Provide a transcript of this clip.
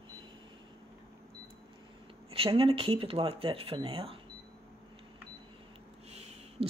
Actually, I'm going to keep it like that for now. And